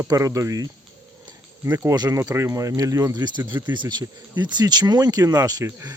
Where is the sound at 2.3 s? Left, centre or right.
Right.